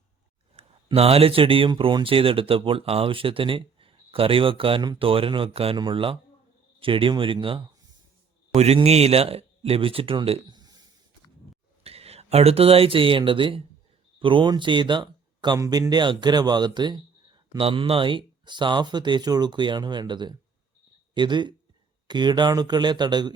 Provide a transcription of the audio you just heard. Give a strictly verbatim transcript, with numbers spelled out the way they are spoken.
നാല് ചെടിയും പ്രൂൺ ചെയ്തെടുത്തപ്പോൾ ആവശ്യത്തിന് കറി വെക്കാനും തോരൻ വെക്കാനുമുള്ള ചെടി മുരിങ്ങ മുരിങ്ങയില ലഭിച്ചിട്ടുണ്ട്. അടുത്തതായി ചെയ്യേണ്ടത് പ്രൂൺ ചെയ്ത കമ്പിൻ്റെ അഗ്രഭാഗത്ത് നന്നായി സാഫ് തേച്ചു കൊടുക്കുകയാണ് വേണ്ടത്. ഇത് കീടാണുക്കളെ തട.